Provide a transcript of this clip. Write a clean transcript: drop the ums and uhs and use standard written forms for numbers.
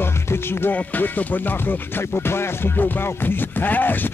Hit you off with the Binaca type of blast to your mouthpiece. Ash.